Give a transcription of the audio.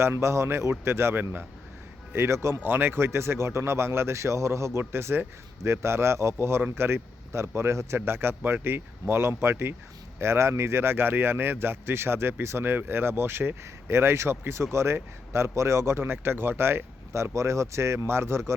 যানবাহনে উঠতে যাবেন না। এইরকম অনেক হইতেছে ঘটনা বাংলাদেশে অহরহ ঘটতেছে যে তারা অপহরণকারী, তারপরে হচ্ছে ডাকাত পার্টি, মলম পার্টি, এরা নিজেরা গাড়ি আনে, যাত্রী সাজে, পিছনে এরা বসে, এরাই সব কিছু করে, তারপরে অঘটন একটা ঘটায়, তারপরে হচ্ছে মারধর করে।